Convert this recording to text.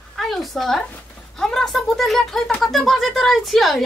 आयो सर, हमरा सब बुते लेट होई त कते बजैत रहै छियै?